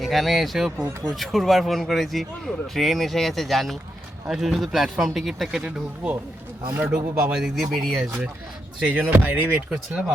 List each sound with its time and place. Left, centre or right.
0.0 s a man's voice: centre
8.9 s speech: right